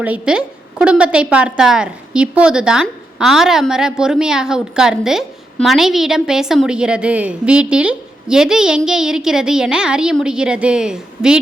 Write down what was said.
உழைத்து குடும்பத்தை பார்த்தார். இப்போதுதான் ஆற அமர பொறுமையாக உட்கார்ந்து மனைவியிடம் பேச முடிகிறது. வீட்டில் எது எங்கே இருக்கிறது என அறிய முடிகிறது.